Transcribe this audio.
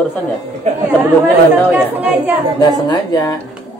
Barusan ya? Sebelumnya nggak tahu ya? Nggak sengaja. Nggak sengaja.